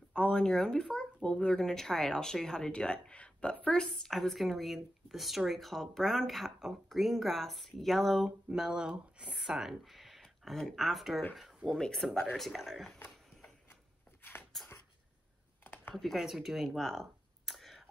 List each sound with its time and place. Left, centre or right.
0.1 s speech: left; by 8.3 s centre
8.5 s speech: centre
9.3 s speech: centre
11.6 s speech: centre
12.4 s speech: centre
14.5 s a sound: centre
15.6 s computer keyboard: left
15.9 s speech: centre